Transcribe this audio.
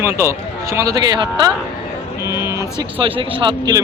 সীমান্ত থেকে এই হাটটা 6 থেকে 7 কিলোমিটার।